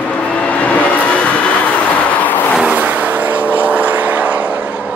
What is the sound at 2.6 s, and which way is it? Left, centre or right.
Vehicle, right.